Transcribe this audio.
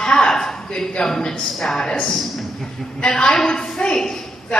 Have good government status. And I would think that.